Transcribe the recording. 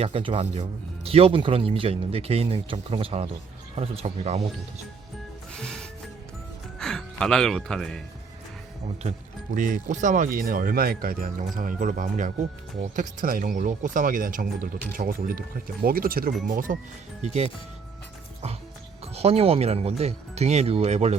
약간 좀 안 돼요. 기업은 그런 이미지가 있는데 개인은 좀 그런 거 잘하더라고. 하늘에서 잡으니까 아무것도 못하죠. 반항을 못하네. 아무튼 우리 꽃사마귀는 얼마일까에 대한 영상은 이걸로 마무리하고 뭐 텍스트나 이런 걸로 꽃사마귀에 대한 정보들도 좀 적어서 올리도록 할게요. 먹이도 제대로 못 먹어서 이게 그 honeyworm이라는 건데 등에류 애벌레.